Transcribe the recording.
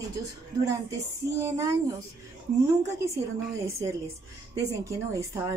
Ellos durante 100 años. Nunca quisieron obedecerles. Decían que Noé estaba